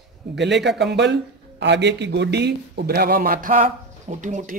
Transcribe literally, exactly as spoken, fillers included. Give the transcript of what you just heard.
गले का कंबल, आगे की गोडी, उभरा हुआ माथा, मुट्ठी मुट्ठी।